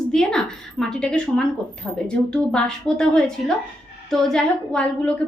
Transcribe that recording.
দিয়ে না মাটিটাকে সমান করতে হবে, যেহেতু বাঁশ পোতা হয়েছিল। তো যাই হোক, ওয়ালগুলোকে।